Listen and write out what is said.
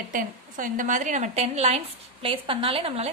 10. So இந்த மாதிரி நம்ம 10 லைன்ஸ் பிளேஸ் பண்ணாலே நம்மளால.